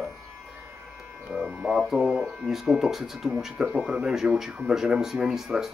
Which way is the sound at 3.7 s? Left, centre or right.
Right.